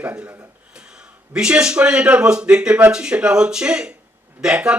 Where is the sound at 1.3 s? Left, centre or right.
Centre.